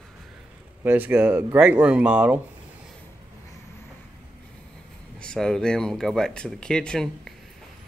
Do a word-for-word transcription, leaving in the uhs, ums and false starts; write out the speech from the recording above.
But it's got a great room model. So then we'll go back to the kitchen.